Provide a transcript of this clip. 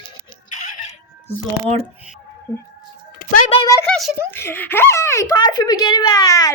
Zor. Bay bay bay kaçtım. Hey, parfümü geri ver.